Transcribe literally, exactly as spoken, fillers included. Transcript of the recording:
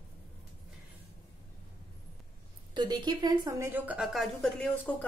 तो देखिए फ्रेंड्स, हमने जो काजू कतली है उसको।